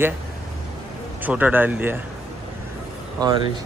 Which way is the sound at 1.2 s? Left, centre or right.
Centre.